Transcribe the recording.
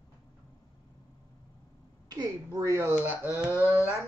Gabriel.